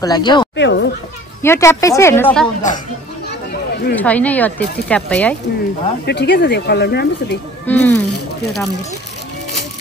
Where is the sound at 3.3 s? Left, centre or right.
Left.